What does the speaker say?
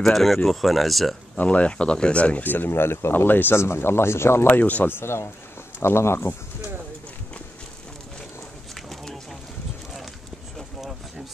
جميعكم اخوان أعزاء. الله يحفظك ويبارك فيك. سلمنا عليكم. الله يسلمك، الله ان شاء الله يوصل. السلام. الله معكم.